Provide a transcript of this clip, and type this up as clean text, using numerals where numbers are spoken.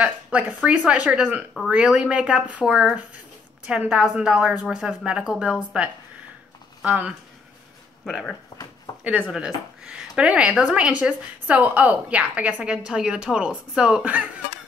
Like a free sweatshirt doesn't really make up for $10,000 worth of medical bills, but whatever. It is what it is. But anyway, those are my inches. So, oh yeah, I guess I could tell you the totals. So